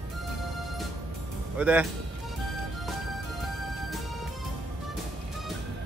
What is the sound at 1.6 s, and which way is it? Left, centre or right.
Speech, centre.